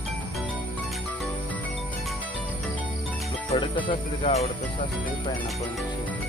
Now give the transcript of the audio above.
फळ कसं असतं का आवडत तसं असतं पायनॅपलची शेती.